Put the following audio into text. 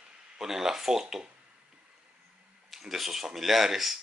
Ponen la foto de sus familiares.